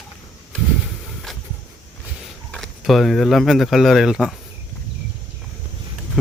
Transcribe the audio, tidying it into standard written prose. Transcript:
இப்போ இது எல்லாமே அந்த கல்லறைகள் தான்.